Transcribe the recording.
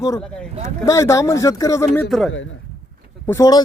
करून नाही, धामण शेतकऱ्याचा मित्र आहे. मग सोडा.